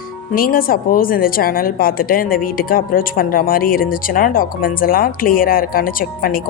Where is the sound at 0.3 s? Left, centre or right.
Left.